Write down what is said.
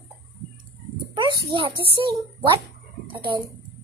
First, you have to sing. What? Again.